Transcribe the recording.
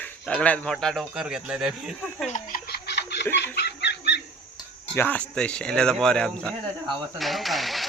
सगळ्यात मोठा डोकर घेतलाय त्यांनी. हसतंय शैल्याचा पोर आहे आमचा. आवाज नाही हो काय.